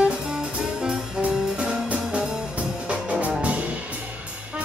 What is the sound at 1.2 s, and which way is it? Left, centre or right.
Music, right.